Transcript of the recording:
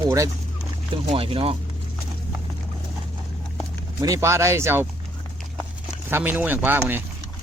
ปูได้ตึงหอยพี่น้อง มื้อนี้ป้าได้จะเอา ทำเมนูอย่างป้ามื้อนี้